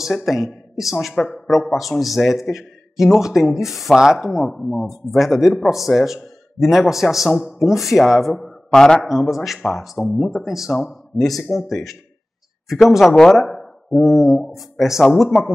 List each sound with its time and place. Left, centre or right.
0.0 s a man's voice: centre
1.2 s speech: centre
1.5 s a man's voice: centre
9.0 s a man's voice: centre
13.1 s speech: centre
13.5 s a sound: centre
14.4 s a man's voice: centre
15.2 s speech: centre